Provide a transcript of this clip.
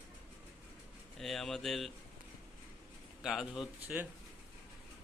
এই আমাদের কাজ হচ্ছে।